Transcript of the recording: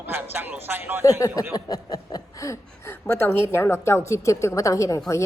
ภาพสั่งเราใส่นอนอย่างเดียวเลย บ่ต้องเฮ็ดหยังดอกเจ้าคลิปเจ้าก็บ่ต้องเฮ็ดให้ข่อยเฮ็ด